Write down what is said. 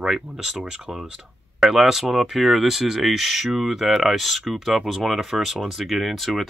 right when the store's closed. All right, last one up here. This is a shoe that I scooped up, was one of the first ones to get into it.